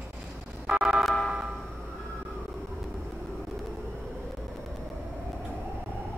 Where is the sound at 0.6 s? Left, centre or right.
Centre.